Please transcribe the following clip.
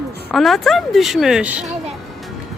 Anahtar mı düşmüş? Evet.